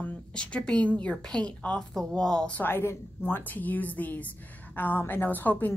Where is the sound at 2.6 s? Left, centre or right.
Left.